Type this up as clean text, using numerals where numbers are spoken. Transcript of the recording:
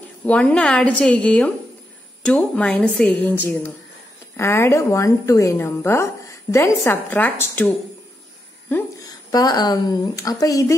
1 add ചെയ്യുകയും 2 minus ചെയ്യുകയും ചെയ്യുന്നു. Add 1 to a number, then subtract 2. അപ്പൊ ഇത്.